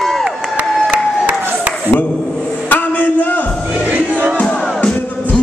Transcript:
Whoa. I'm in love.